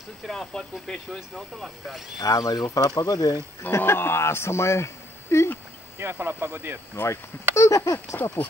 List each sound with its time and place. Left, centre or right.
0.3 s speech: centre
2.2 s speech: left
3.7 s speech: left
5.9 s speech: right
7.0 s speech: left